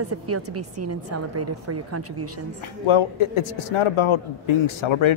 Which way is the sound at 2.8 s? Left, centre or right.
Left.